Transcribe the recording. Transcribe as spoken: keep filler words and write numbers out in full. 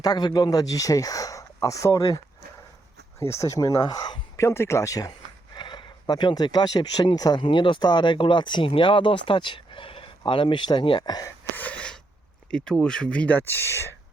Tak wygląda dzisiaj Azory. Jesteśmy na piątej klasie. Na piątej klasie pszenica nie dostała regulacji, miała dostać, ale myślę nie. I tu już widać.